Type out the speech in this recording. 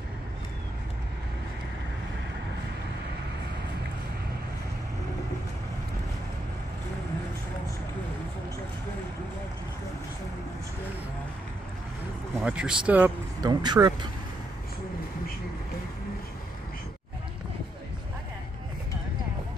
Watch your step, don't trip.